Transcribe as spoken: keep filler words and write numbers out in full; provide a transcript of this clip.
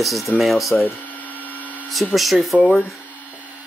This is the male side. Super straightforward.